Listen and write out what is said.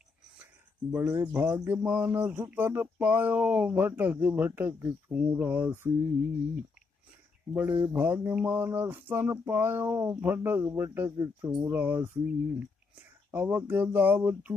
बड़े भाग्य मानस तन पायो, भटक भटक चौरासी। बड़े भाग्य मानस तन पायो, भटक भटक चौरासी। अवक दाव।